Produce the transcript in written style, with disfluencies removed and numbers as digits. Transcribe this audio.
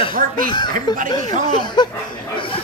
Heartbeat. Everybody be calm.